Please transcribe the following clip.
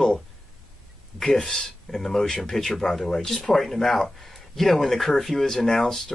Gifs in the motion picture, by the way. Just pointing them out. You know, when the curfew is announced.